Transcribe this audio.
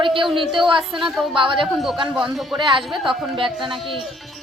কেউ নিতেও আসছে না, তো বাবা যখন দোকান বন্ধ করে আসবে তখন ব্যাগটা নাকি।